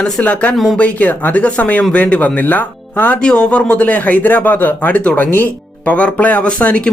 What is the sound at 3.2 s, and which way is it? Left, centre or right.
Speech, centre.